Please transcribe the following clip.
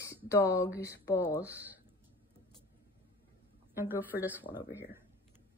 Dog's balls. I'll go for this one over here.